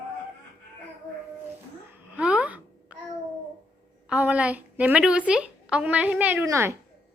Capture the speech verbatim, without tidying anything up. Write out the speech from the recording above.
ฮะ เอาอะไรไหนมาดูสิเอามาให้แม่ดูหน่อย